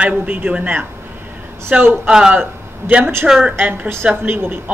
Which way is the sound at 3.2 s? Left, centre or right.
Centre.